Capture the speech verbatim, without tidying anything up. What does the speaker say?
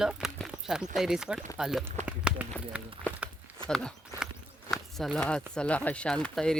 Shantai resort आलं. चला चला चला, शांताई.